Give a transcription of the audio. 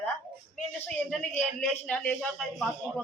మేము చూస్తే ఏంటంటే లేచిన బాత్రూమ్.